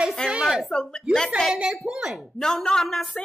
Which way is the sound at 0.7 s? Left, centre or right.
Centre.